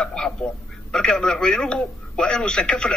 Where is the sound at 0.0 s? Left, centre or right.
Centre.